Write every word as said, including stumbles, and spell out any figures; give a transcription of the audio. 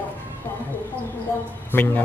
Mình.